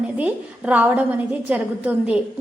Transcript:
అనేది రావడం అనేది జరుగుతుంది.